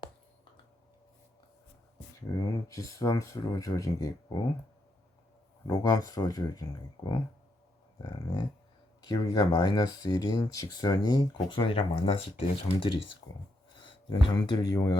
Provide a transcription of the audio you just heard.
지금 지수함수로 주어진 게 있고 로그함수로 주어진 게 있고, 그 다음에 기울기가 마이너스 1인 직선이 곡선이랑 만났을 때 점들이 있고, 이런 점들을 이용해.